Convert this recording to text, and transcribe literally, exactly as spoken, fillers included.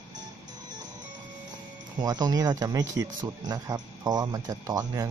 หัวตรงนี้เราจะไม่ขีดสุดนะครับ เพราะว่ามันจะต่อเนื่อง